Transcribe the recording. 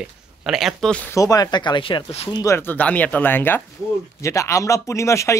মানে এত সোবার একটা কালেকশন, এত সুন্দর, এত দামি একটা লেহেঙ্গা, যেটা আমরা পূর্ণিমা শাড়ি।